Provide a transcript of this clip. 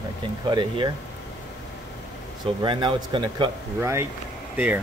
I can cut it here. So right now it's gonna cut right there.